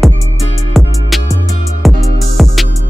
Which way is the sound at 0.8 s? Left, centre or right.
Centre.